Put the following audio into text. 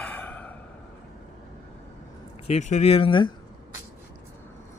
Keyifleri yerinde.